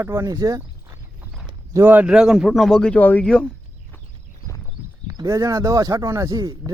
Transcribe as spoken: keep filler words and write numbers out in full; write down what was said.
છાંટવાની છે. જો આ ડ્રેગન ફ્રૂટનો બગીચો આવી ગયો. બે જણા દવા છાંટવાના છે.